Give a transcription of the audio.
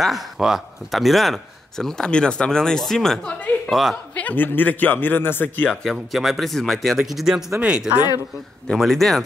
Ó, tá mirando? Você não tá mirando, você tá mirando lá em cima? Tô nem Ó, mira aqui, ó, mira nessa aqui, ó, que é mais preciso. Mas tem a daqui de dentro também, entendeu? Ah, eu não consigo. Tem uma ali dentro.